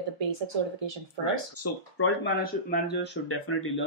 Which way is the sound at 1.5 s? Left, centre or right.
Centre.